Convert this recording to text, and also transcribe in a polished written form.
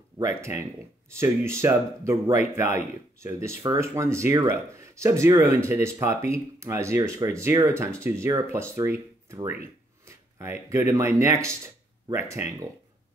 rectangle. So you sub the right value. So this first one, 0. Sub 0 into this puppy. 0 squared, 0 times 2, 0 plus 3, 3. All right, go to my next rectangle.